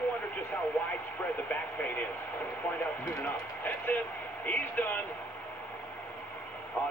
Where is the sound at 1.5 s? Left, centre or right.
Left.